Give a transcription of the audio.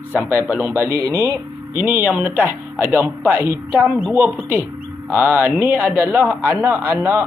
Sampai Pak Long balik ni, ini yang menetas. Ada 4 hitam, 2 putih. Ni adalah anak-anak.